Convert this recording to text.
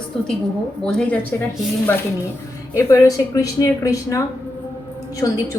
স্তুতি গুহ, বোঝাই যাচ্ছে এটা হিড়িম্বাকে নিয়ে। এরপরে রয়েছে কৃষ্ণের কৃষ্ণা, সন্দীপ।